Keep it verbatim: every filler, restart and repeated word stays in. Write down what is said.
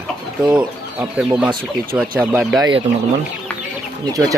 Itu hampir memasuki cuaca badai ya teman-teman. Ini cuaca.